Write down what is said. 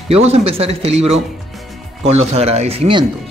Y vamos a empezar este libro con los agradecimientos.